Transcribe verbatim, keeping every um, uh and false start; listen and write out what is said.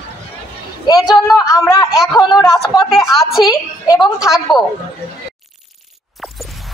এজন্য আমরা এখনো রাজপথে আছি এবং থাকব।